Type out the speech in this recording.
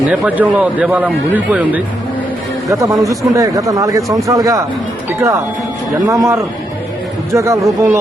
నేపథ్యంలో దేవాలయం మునిగిపోయి ఉంది. మనం చూసుకుంటే గత 4-5 సంవత్సరాలుగా ఇక్కడ ఎన్ఎంఆర్ ఉద్యోగాల రూపంలో.